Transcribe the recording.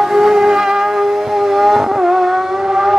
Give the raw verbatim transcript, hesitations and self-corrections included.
(no speech)